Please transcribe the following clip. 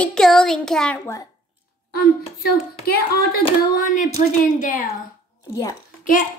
Golden cat, what? So get all the gold one and put in there. Yeah. Get.